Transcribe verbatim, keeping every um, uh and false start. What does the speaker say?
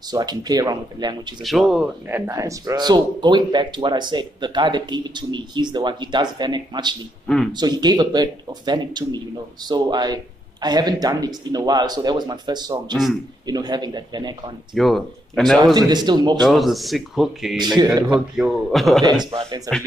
So I can play around with the languages as well. Sure, yeah, nice, bro. So going back to what I said, the guy that gave it to me, he's the one, he does Vanek muchly. Mm. So he gave a bit of Vanek to me, you know. So I, I haven't done it in a while. So that was my first song, just, Mm. you know, having that Vanek on it. Yo, and that was a, so I think there's still more That was a sick hook, eh? Like that hook, yo. Thanks, bro. Thanks. I really